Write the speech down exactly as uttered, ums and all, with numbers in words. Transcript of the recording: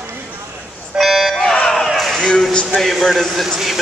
Huge favorite is the team.